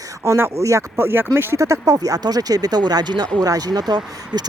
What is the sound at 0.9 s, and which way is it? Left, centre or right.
Speech, right.